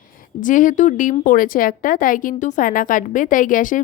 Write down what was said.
যেহেতু ডিম পড়েছে একটা, তাই কিন্তু ফেনা কাটবে, তাই গ্যাসের